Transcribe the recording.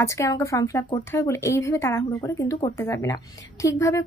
আজকে আমাকে form fill up করতে হবে বলে এইভাবে তাড়াহুড়ো করে কিন্তু করতে যাবে না। ঠিকভাবে।